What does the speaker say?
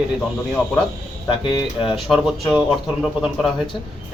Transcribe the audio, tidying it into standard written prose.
এটি দণ্ডনীয় অপরাধ। তাকে সর্বোচ্চ অর্থদণ্ড প্রদান করা হয়েছে।